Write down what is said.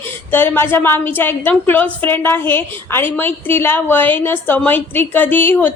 तर माझ्या मामीच्या एकदम क्लोज फ्रेंड आहे आणि मैत्रीला वय नसतं, मैत्री कधीही होते.